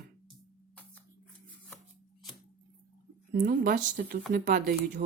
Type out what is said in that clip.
Ну, бачите, тут не падають.